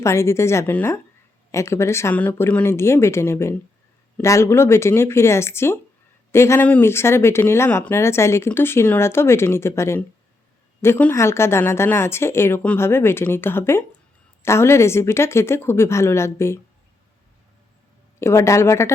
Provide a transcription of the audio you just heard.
পানি দিতে যাবেন না, একেবারে সামান্য পরিমাণে দিয়ে বেটে নেবেন। ডালগুলো বেটে নিয়ে ফিরে আসছি। তো এখানে আমি মিক্সারে বেটে নিলাম, আপনারা চাইলে কিন্তু শিলনোড়াতেও বেটে নিতে পারেন। দেখুন হালকা দানা দানা আছে, এরকমভাবে বেটে নিতে হবে, তাহলে রেসিপিটা খেতে খুবই ভালো লাগবে। এবার ডাল বাটাটা